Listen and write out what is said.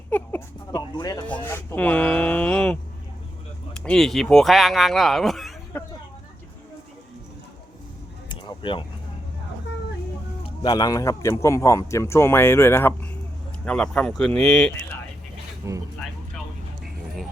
ต้องดูแลแต่ของน้ำตัว นี่ขี่โพไข่อ่างๆแล้วเหรอ เอาเพียง ด้านหลังนะครับ เตรียมความพร้อมเตรียมโชว์ไม้ด้วยนะครับ สำหรับค่ำคืนนี้